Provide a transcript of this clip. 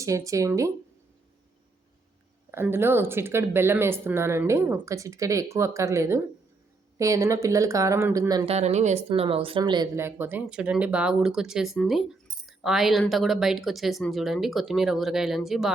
Share చేయండి. అందులో చిటికెడు బెల్లం వేస్తున్నానండి. ఒక్క చిటికెడు, ఎక్కువ అక్కర్లేదు. ఏదైనా పిల్లలు కారం ఉంటుందంటారని వేస్తున్నాం, అవసరం లేదు లేకపోతే. చూడండి, బాగా ఉడికొచ్చేసింది. ఆయిల్ అంతా కూడా బయటకు వచ్చేసింది చూడండి. కొత్తిమీర ఊరగాయలోంచి.